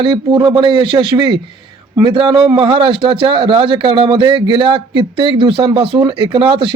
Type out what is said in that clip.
पूर्णपणे यशस्वी. मित्रांनो, महाराष्ट्राच्या राजकारणामध्ये गेल्या कित्येक दिवसांपासून एकनाथ.